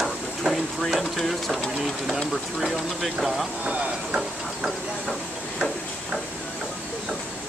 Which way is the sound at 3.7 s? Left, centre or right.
Right.